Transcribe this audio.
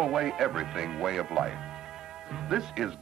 Away everything way of life. This is